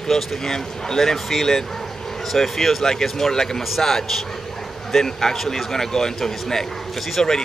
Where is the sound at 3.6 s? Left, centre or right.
Centre.